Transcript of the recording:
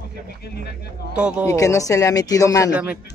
Todo. Y que no se le ha metido mano.